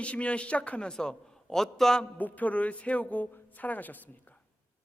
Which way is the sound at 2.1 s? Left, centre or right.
Left.